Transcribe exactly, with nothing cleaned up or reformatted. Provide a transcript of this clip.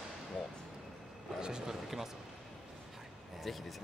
もう写真撮り行きます。はい、ぜひですね。